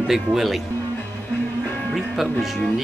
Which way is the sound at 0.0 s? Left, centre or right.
Centre.